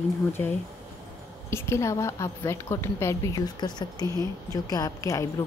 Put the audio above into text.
हो जाए। इसके अलावा आप wait cotton pad भी यूज़ कर सकते हैं जो कि आपके आईब्रो।